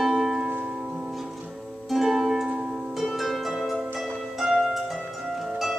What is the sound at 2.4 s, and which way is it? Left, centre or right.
Music, right.